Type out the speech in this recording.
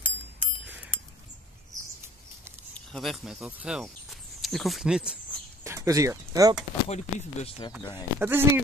Ga weg met dat geld. Ik hoef het niet. Dus hier. Hup. Gooi die brievenbus er even doorheen. Het is niet.